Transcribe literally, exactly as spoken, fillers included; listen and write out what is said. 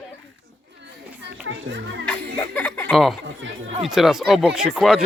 O, i teraz obok się kładzie.